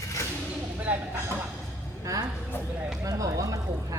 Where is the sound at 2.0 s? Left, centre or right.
Right.